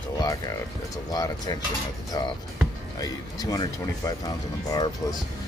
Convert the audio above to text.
The lockout, that's a lot of tension at the top. I 225 pounds on the bar plus